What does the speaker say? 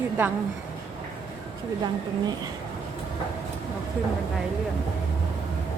ชื่อดัง ชื่อดังตรงนี้ เราขึ้นบันไดเลื่อน